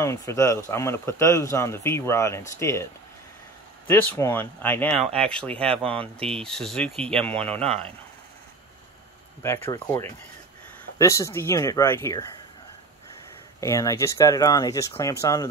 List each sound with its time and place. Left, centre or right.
0.0 s speech: centre
6.1 s speech: right
6.4 s speech: centre
9.4 s speech: centre
13.6 s speech: centre